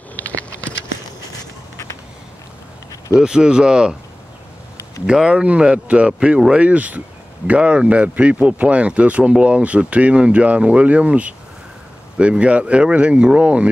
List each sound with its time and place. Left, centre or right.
0.1 s a sound: left
3.2 s speech: centre
5.0 s speech: centre